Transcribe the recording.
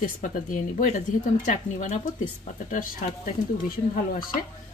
তেজপাতা দিয়ে নিব। এটা যেহেতু আমি চাটনি বানাবো, তেজপাতাটার স্বাদটা কিন্তু ভীষণ ভালো আসে।